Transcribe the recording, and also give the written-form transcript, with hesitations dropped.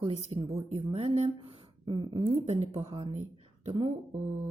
Колись він був і в мене, ніби непоганий. Тому